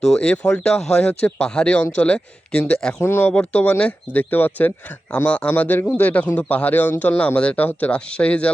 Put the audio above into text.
তো এই ফলটা হয় হচ্ছে পাহাড়ি অঞ্চলে, কিন্তু এখনও বর্তমানে দেখতে পাচ্ছেন আমাদের কিন্তু এটা কিন্তু পাহাড়ি অঞ্চল না, আমাদের এটা হচ্ছে রাজশাহী জেলা।